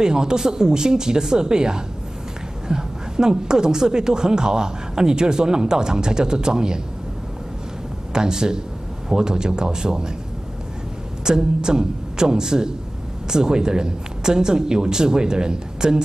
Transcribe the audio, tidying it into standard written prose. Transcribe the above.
备哦，都是5星级的设备啊，那各种设备都很好啊。啊，你觉得说那种道场才叫做庄严？但是佛陀就告诉我们，真正重视智慧的人，真正有智慧的人，真。